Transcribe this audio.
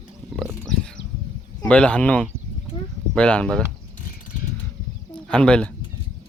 बरं बरं, बैल हाण ना मग, बैल हाण बरं, हाण बैल.